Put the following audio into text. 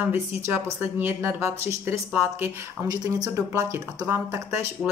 Visí třeba poslední 1, 2, 3, 4 splátky a můžete něco doplatit a to vám taktéž